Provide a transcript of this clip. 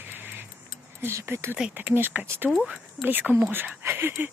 Żeby tutaj tak mieszkać tu, blisko morza.